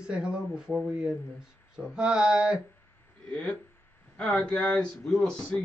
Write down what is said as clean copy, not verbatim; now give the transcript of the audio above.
Say hello before we end this. So, hi. Yep. All right, guys. We will see